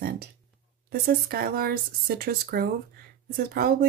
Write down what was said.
Scent. This is Skylar's Citrus Grove. This is probably